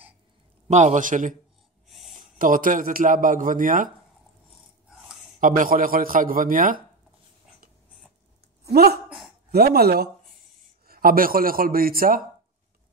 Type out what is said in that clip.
מה אהבה שלי? אתה רוצה לתת לאבא עגבנייה? אבא יכול לאכול איתך עגבנייה? מה? למה לא? אבא יכול לאכול ביצה?